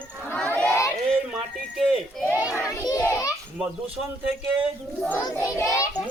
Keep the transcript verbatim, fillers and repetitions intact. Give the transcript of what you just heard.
এই মাটিকে দূষণ থেকে।